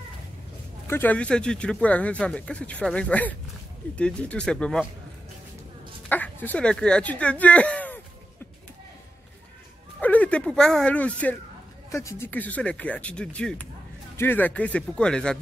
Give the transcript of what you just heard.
Quand tu as vu ça, tu lui poses la question, mais qu'est-ce que tu fais avec ça? Il te dit tout simplement, ah, ce sont les créatures de Dieu. Au lieu de te préparer à aller au ciel, toi tu dis que ce sont les créatures de Dieu. Dieu les a créées, c'est pourquoi on les adore.